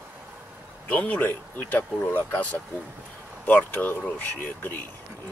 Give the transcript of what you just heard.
Domnule, uite acolo la casa cu poartă roșie, gri.